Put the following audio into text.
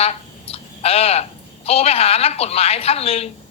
เออ โทรไปหานักกฎหมายท่านหนึ่ง